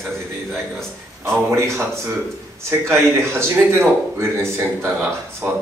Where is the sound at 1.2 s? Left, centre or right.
Right.